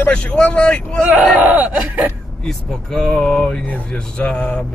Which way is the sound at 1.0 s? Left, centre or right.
Right.